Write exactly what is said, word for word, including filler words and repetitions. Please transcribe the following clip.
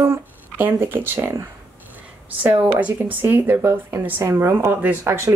And the kitchen. So as you can see, they're both in the same room. Oh, there's actually